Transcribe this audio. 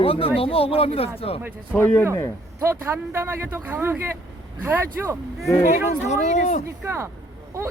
완전 너무 억울합니다, 진짜. 정말 죄송하고요. 서의원님. 더 단단하게 더 강하게 가야죠. 네. 이런 상황이 됐으니까.